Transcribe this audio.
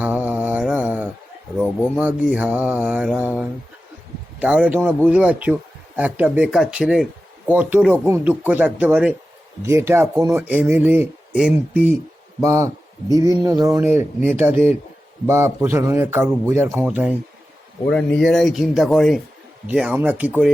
হারা রব মাগি হারা। তাহলে তোমরা বুঝতে পারছো একটা বেকার ছেলের কত রকম দুঃখ থাকতে পারে, যেটা কোনো এমএলএ, এমপি বা বিভিন্ন ধরনের নেতাদের বা প্রশাসনের কারোর বোঝার ক্ষমতা নেই। ওরা নিজেরাই চিন্তা করে যে আমরা কী করে।